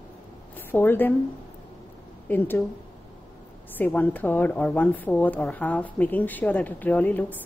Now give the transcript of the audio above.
Fold them into say 1/3 or 1/4 or half, making sure that it really looks